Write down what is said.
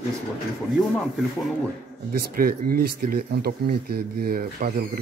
La telefon. Eu nu am telefonul lui. Despre listele întocmite de Pavel.